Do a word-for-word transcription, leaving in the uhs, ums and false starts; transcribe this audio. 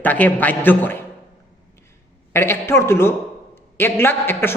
তাকে বাধ্য করে। এর একটা অর্থ হলো এক লাখ একটা।